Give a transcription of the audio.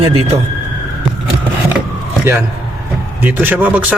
Niya dito. Yan. Dito siya babagsak.